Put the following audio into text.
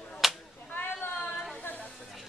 Hi, Alon.